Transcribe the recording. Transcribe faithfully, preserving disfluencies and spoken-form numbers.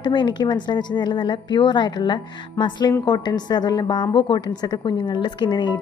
എനിക്ക് മനസ്സിലായെന്ന് വെച്ച് കഴിഞ്ഞാൽ നല്ല പ്യുവർ ആയിട്ടുള്ള മസ്ലിൻ കോട്ടൺസ്, അതുപോലെ തന്നെ ബാംബു കോട്ടൺസ് ഒക്കെ കുഞ്ഞുങ്ങളുടെ സ്കിന്നിന്.